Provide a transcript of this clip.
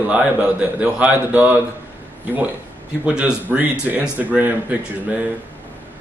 Lie about that. They'll hide the dog. You want people just breed to Instagram pictures, man.